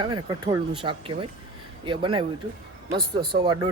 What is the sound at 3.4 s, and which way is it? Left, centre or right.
Speech, centre.